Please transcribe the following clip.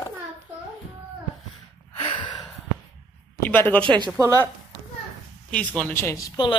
You about to go change your pull-up? He's going to change his pull-up.